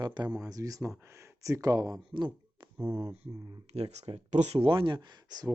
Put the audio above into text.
Тема, звісно, цікава. Ну, як сказати, просування свого.